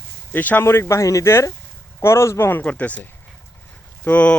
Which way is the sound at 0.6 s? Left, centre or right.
Left.